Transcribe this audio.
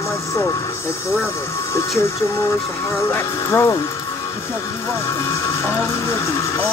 My soul, and forever the Church of Moorish Aharalat grows because we welcome all religions, all.